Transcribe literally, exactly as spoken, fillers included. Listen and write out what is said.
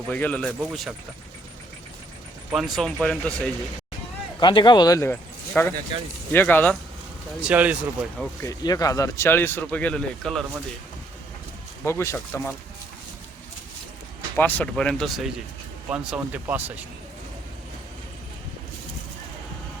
रुपये गेलेलं आहे, बघू शकता. पंचावन्नपर्यंत साईज आहे. कांदे का बदलले काय काका? एक हजार चाळीस रुपये. ओके, एक हजार चाळीस रुपये गेलेले आहे. कलरमध्ये बघू शकता मला. पासष्टपर्यंत साईज आहे, पंचावन्न ते पासष्ट.